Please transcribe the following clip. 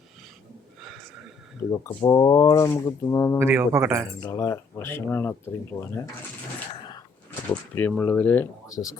ഇതൊക്കെ പോലെ നമുക്ക് തിന്നാൻ മതി, ഓഫാക്കട്ടെ. രണ്ടാളെ ഭക്ഷണമാണ് അത്രയും തോനെ. അപ്പോൾ പ്രിയമുള്ളവരെ, സബ്സ്ക്രൈബ്.